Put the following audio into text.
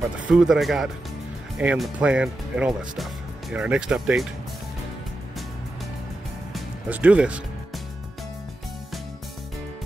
About the food that I got and the plan and all that stuff in our next update. Let's do this.